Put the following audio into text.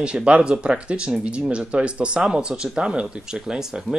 Sensie bardzo praktycznym widzimy, że to jest to samo, co czytamy o tych przekleństwach. My.